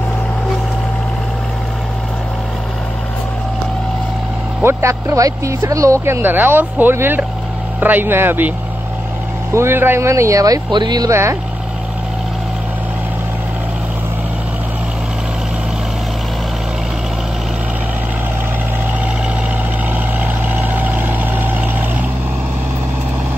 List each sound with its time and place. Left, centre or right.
4.6 s speech: right
5.0 s speech: right
6.0 s speech: right
9.5 s speech: right
10.4 s speech: right
20.4 s vehicle: right